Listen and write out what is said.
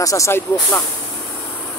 Nasa sidewalk na.